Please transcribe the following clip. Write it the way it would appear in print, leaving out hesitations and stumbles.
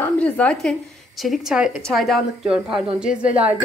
Birdenbire zaten çelik çaydanlık diyorum pardon, cezvelerde.